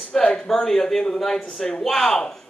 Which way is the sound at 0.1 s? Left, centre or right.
Left.